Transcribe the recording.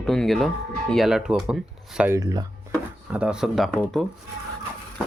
फुटून गेलं, याला ठेवू आपण साईडला. आता असंच दाखवतो.